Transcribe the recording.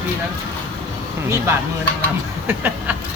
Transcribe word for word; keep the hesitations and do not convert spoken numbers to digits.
ดีนะ มีดบาดมือนางรำ